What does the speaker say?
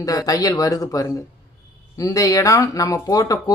இந்த தையல் வருது பாருங்க. இந்த இடம் நம்ம போட்ட.